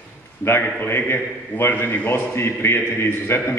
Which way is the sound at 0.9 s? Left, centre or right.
Left.